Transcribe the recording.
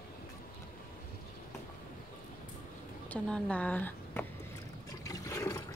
Cho nên là.